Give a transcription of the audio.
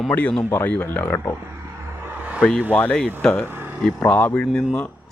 കോമഡിയൊന്നും പറയുമല്ല കേട്ടോ. അപ്പോൾ ഈ വലയിട്ട് ഈ പ്രാവിൽ നിന്ന്